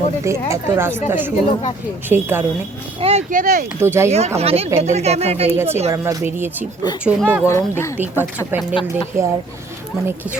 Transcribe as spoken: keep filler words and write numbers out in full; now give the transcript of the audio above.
মধ্যে এত রাস্তা সরু, সেই কারণে। তো যাই হোক, আমাদের প্যান্ডেল দেখা হয়ে গেছে, এবার আমরা বেরিয়েছি। প্রচণ্ড গরম, দেখতেই পাচ্ছ প্যান্ডেল দেখে আর মানে কিছু।